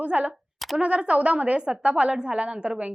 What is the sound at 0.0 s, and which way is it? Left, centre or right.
A woman's voice, right.